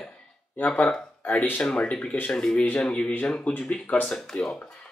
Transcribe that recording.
यहाँ पर addition, multiplication, division, गिविजन कुछ भी कर सकते हो आप।